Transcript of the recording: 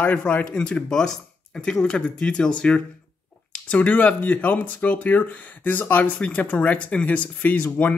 Dive right into the bust and take a look at the details here. So we do have the helmet sculpt here. This is obviously Captain Rex in his Phase 1.